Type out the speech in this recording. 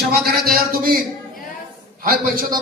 क्षमा करा तयार तुम्ही? हाय पश्चाताप.